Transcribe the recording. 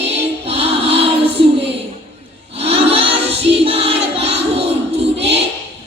পাহাড় চূড়ে, আমার সীমার বাঁধন টুটে।